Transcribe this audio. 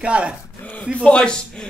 Cara, se você... Foge!